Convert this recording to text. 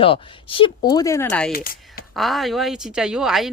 15 되는 아이. 아, 요 아이 진짜 요 아이.